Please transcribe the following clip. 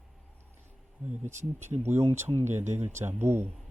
이게 친필 무용청계 네 글자 무.